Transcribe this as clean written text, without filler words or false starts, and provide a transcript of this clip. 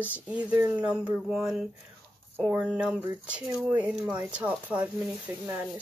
Either number 1 or number 2 in my top 5 Minifig Madness.